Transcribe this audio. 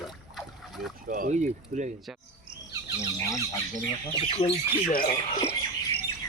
ওই যে খুলে গেছে। মাছ ভাগ্যের ব্যাপার। কলসি দাও।